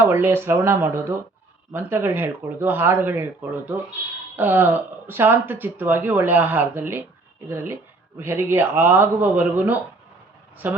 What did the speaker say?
ಒಳ್ಳೆಯ ಶ್ರವಣ ಮಾಡೋದು, ಮಂತ್ರಗಳು ಹೇಳ್ಕೊಳ್ಳೋದು, ಹಾಡುಗಳು ಹೇಳ್ಕೊಳ್ಳೋದು, ಶಾಂತ ಚಿತ್ತವಾಗಿ ಒಳ್ಳೆಯ ಆಹಾರದಲ್ಲಿ ಇದರಲ್ಲಿ ಹೆರಿಗೆ ಆಗುವವರೆಗೂ.